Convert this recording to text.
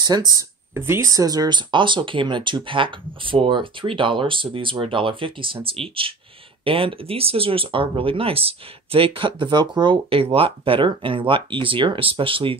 Since these scissors also came in a 2-pack for $3, so these were $1.50 each. And these scissors are really nice. They cut the Velcro a lot better and a lot easier, especially